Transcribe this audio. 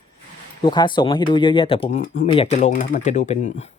ลูกค้าส่งมาให้ดูเยอะแยะแต่ผมไม่อยากจะลงนะมันจะดูเป็น